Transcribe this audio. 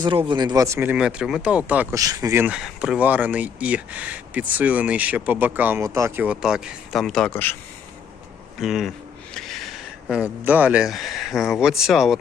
Зроблений 20 мм метал, також він приварений і підсилений ще по бокам, отак і отак, там також. Далі, оця от.